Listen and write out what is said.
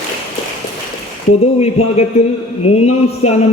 പൊതുവിഭാഗത്തിൽ മൂന്നാം സ്ഥാനം.